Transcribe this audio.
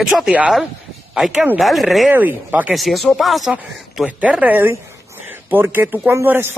Chotear, hay que andar ready, para que si eso pasa, tú estés ready. Porque tú cuando eres